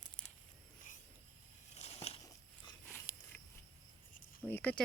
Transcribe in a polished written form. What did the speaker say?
ปุ๋ยก็จะ